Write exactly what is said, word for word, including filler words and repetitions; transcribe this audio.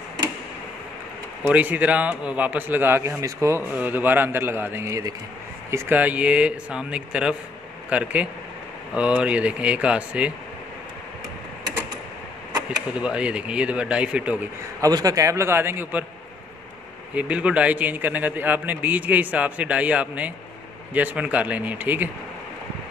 और इसी तरह वापस लगा के हम इसको दोबारा अंदर लगा देंगे। ये देखें इसका ये सामने की तरफ करके, और ये देखें एक हाथ से इसको दोबारा, ये देखें ये दोबारा डाई फिट हो गई। अब उसका कैप लगा देंगे ऊपर। ये बिल्कुल डाई चेंज करने का आपने बीच के हिसाब से डाई आपने एडजस्टमेंट कर लेनी है, ठीक है।